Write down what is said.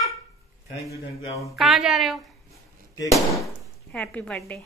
Thank you, thank you. कहाँ जा रहे हो? Cake. Happy birthday.